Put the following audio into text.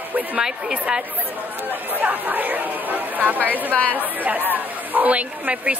With my presets, Sapphire. Sapphire's the best. Yes. I'll link my presets.